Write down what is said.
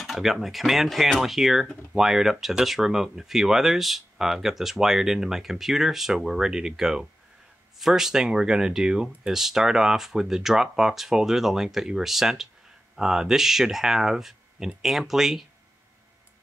I've got my command panel here wired up to this remote and a few others. I've got this wired into my computer, so we're ready to go. First thing we're going to do is start off with the Dropbox folder, the link that you were sent. This should have an Ampli.